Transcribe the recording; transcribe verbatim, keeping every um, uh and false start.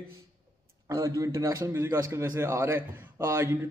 जो international music आजकल वैसे आ रहा है, you.